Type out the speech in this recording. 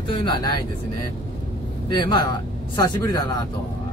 というのはないですね。で、まあ、久しぶりだなと。